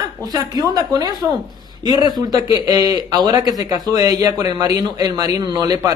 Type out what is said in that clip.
O sea, ¿qué onda con eso? Y resulta que ahora que se casó ella con el marino no le